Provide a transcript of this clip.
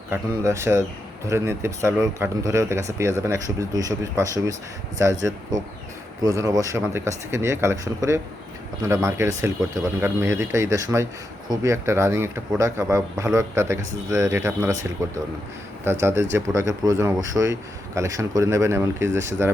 Cartoon ধরে নিতে চাইলেও কার্টুন ধরেও দেখা যাচ্ছে পেয়ে যাবেন 100 piece, 200 piece, 500 piece, যার যে প্রয়োজন অবশ্যই আমাদের কাছ থেকে নিয়ে কালেকশন করে আপনারা মার্কেটে সেল করতে পারেন। কারণ মেহেদিটা ঈদের সময় খুবই একটা রানিং একটা প্রোডাক্ট, বা ভালো একটা দেখা যাচ্ছে যে রেটে আপনারা সেল করতে পারবেন। তা যাদের যে প্রোডাক্টের প্রয়োজন অবশ্যই কালেকশন করে নেবেন। এমনকি যে যারা।